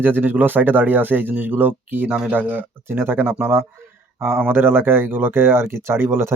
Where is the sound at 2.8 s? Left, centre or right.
Right.